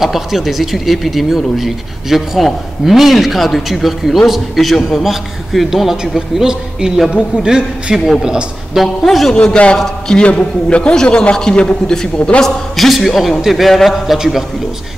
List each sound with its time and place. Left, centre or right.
0.0 s a man's voice: centre
8.7 s speech: centre
9.4 s a man's voice: left
12.4 s speech: centre